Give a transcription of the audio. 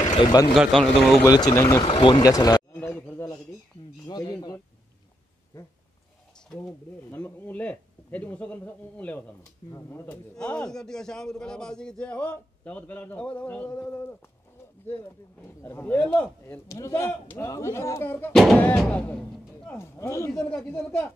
बंद करता हूँ तो वो बोले चिल्लाएंगे फ़ोन क्या चला। ये लो। किशन का।